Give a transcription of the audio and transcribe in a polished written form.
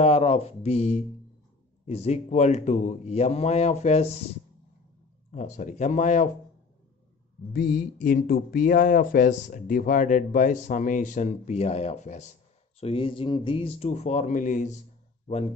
Of B is equal to MI of S, sorry, MI of B into PI of S divided by summation PI of S. So using these two formulas, one